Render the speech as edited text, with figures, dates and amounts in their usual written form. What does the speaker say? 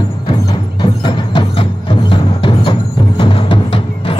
(no speech)